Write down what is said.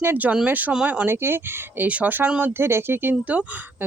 জন্মের সময় অনেকে এই শশার মধ্যে রেখে কিন্তু।